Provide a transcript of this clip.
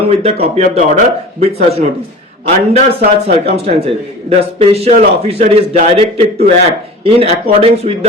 With the copy of the order with such notice. Under such circumstances, the special officer is directed to act in accordance with the